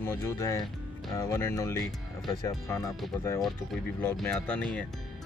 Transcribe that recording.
मौजूद हैं one and only Afrasiab Khan, आपको पता है, और तो कोई भी व्लॉग में आता नहीं है।